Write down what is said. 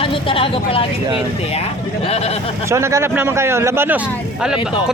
Ano talaga palagi 20, ha? So naghanap naman kayo, Labanos. Ito.